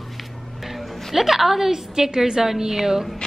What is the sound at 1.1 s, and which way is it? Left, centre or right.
Speech, centre.